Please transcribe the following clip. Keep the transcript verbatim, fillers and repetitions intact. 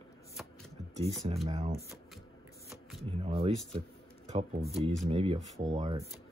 a decent amount. You know, at least a couple of these, maybe a full art.